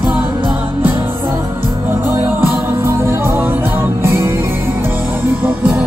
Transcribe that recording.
לנצח, לא יאהב אותך לעולמים. אני.